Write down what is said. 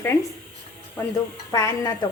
Friends, ಒಂದು ಪ್ಯಾನ್ನ.